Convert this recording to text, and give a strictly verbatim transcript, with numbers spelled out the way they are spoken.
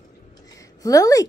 Lily.